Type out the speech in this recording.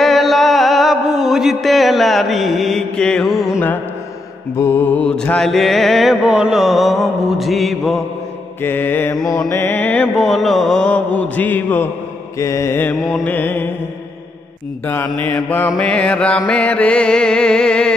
লা বুঝতে লারি কেউ না, বুঝালে বল বুঝিব কে মনে, বল বুঝিব কে মনে। ডানে বামে রামে রে।